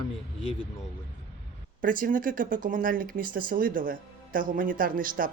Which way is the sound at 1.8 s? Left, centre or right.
Right.